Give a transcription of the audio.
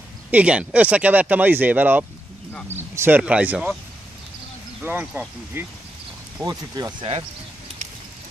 Igen, összekevertem a izével a surprise-ot. Blanka Fruzsi, Hócipőa szer.